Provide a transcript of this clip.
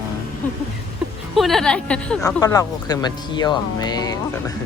พูดอะไร เอาก็เราเคยมาเที่ยวอ่ะแม่